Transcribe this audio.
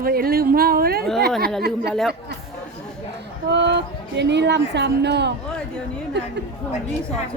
ลืมเฮาแล้ว เออ นั่นแหละลืมแล้วแล้ว โอ้ เดี๋ยวนี้ล่ำซำเนาะ โอ้ย เดี๋ยวนี้นั่น หุ่นดีสอง